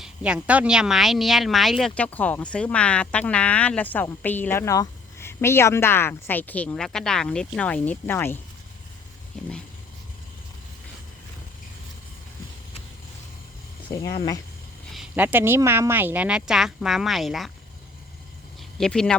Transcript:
อย่างต้นเนี่ยไม้เนี้ยไม้เลือกเจ้าของซื้อมาตั้งนานละ2 ปีแล้วเนาะ ไม่ยอมด่างใส่เข่งแล้วก็ด่างนิดหน่อยนิดหน่อย เห็นไหม สวยงามไหม แล้วตอนนี้มาใหม่แล้วนะจ๊ะมาใหม่แล้ว ยายพินเอา